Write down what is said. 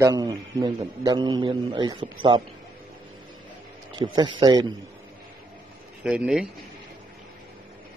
ដឹងមានកណ្ដឹងមានអីសពសពជាពិសេសសេននេះ។